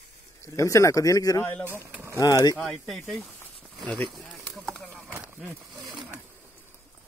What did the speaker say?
ఏం చిన్న కొద్దిగా జరుగు. అది. అది.